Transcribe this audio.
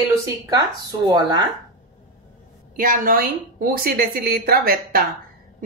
Lusikka suolaa ja noin 1 desilitra vettä.